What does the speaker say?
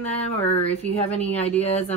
Them, or if you have any ideas.